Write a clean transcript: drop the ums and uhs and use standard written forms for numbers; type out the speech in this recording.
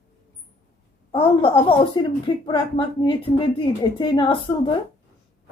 Allah, ama o seni pek bırakmak niyetinde değil. Eteğine asıldı.